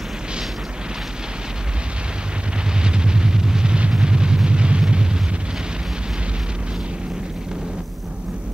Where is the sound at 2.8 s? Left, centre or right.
Centre.